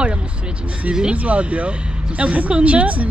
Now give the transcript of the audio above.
Arama sürecine girdik. CV'miz vardı ya. Ya bu konuda